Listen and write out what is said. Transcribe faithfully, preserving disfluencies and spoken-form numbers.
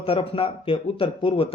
તરફના કે ઉત્તર પૂર્વ.